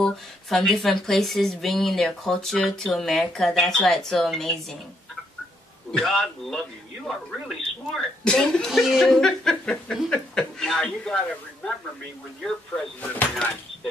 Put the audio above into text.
From different places bringing their culture to America. That's why it's so amazing. God love you. You are really smart. Thank you. Now, you got to remember me when you're president of the United States.